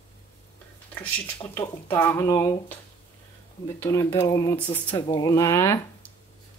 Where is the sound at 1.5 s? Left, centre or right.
Centre.